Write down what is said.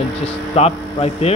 Just stop right there.